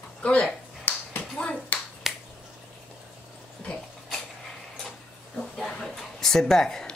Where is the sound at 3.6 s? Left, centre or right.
Centre.